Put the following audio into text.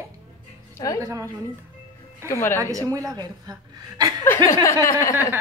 Qué cosa más bonita. Qué maravilla. A que soy muy la guerza.